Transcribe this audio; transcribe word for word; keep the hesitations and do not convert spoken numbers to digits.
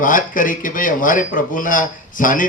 વાત કરી કે ભાઈ, અમારે પ્રભુના સાનિધ્ય.